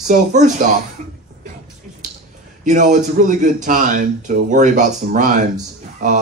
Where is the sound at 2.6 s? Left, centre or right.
Right.